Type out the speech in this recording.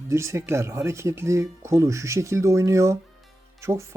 Dirsekler hareketli, kolu şu şekilde oynuyor. Çok